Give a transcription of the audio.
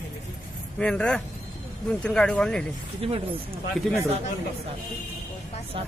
मेंढर 2-3 गाडी घालून नेली. किती मीटर? किती मीटर?